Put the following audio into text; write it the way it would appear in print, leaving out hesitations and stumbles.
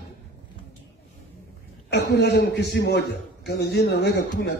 Hakuna hata Mkisii moja. Kalenjin anaweka 10.